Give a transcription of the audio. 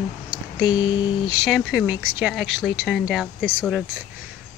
The shampoo mixture actually turned out this sort of